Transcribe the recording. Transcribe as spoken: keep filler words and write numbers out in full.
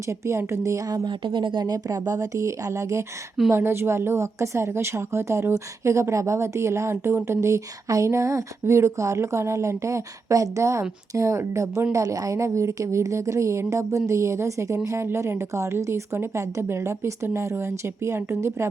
చెప్పి అంటుంది. ఆ మాట వినగానే ప్రభావతి అలాగే మనోజ్ వాళ్ళు ఒక్కసారిగా షాక్ అవుతారు. ఇక ప్రభావతి ఇలా అంటూ ఉంటుంది, అయినా వీడు కార్లు కొనాలంటే పెద్ద డబ్బు ఉండాలి, అయినా వీడికి వీడి దగ్గర ఏం డబ్బు ఉంది, ఏదో సెకండ్ హ్యాండ్లో రెండు కార్లు తీసుకొని పెద్ద బిల్డప్ ఇస్తున్నారు అని చెప్పి అంటుంది ప్రభ.